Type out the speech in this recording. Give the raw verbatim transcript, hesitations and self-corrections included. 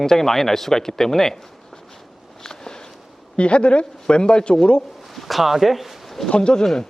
굉장히 많이 날 수가 있기 때문에 이 헤드를 왼발 쪽으로 강하게 던져주는.